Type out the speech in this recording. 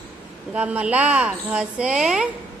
गमला। घ से।